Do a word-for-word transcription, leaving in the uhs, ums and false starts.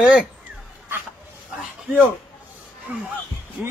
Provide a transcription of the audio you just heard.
Tio.